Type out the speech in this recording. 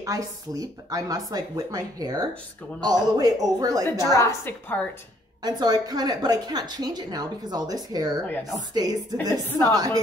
I sleep, I must like whip my hair all the way over like the that. Drastic part. And so I kind of, but I can't change it now because all this hair stays to this side.